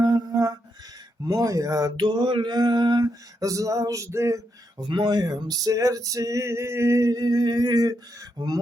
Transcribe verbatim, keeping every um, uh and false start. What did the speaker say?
Моя доля завжди в моєму серці. В.